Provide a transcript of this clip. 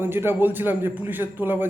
যেটা বলছিলাম যে পুলিশের তোলাবাজি।